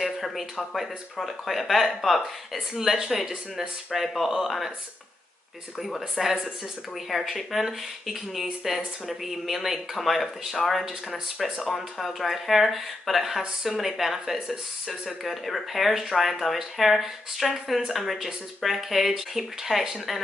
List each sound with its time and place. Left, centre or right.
0.0 s a sound: centre
1.1 s speech: centre
5.8 s speech: centre
11.1 s speech: centre
11.5 s speech: centre